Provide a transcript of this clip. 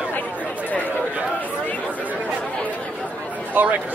All right.